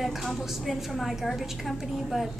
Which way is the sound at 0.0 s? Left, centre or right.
Centre.